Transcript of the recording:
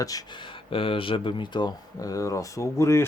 żeby mi to rosło. U góry.